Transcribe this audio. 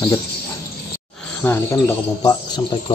Lanjut. Nah, ini kan udah kepompa sampai keluar.